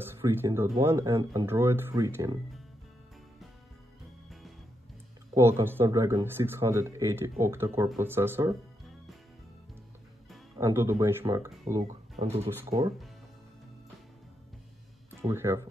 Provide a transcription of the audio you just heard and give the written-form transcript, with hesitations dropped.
13.1 and Android 13. Qualcomm Snapdragon 680 octa-core processor. AnTuTu benchmark look, AnTuTu score. We have